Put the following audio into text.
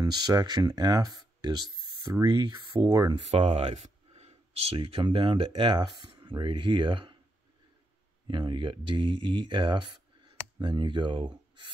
In section F is 3, 4, and 5. So you come down to F right here. You know, you got D, E, F. Then you go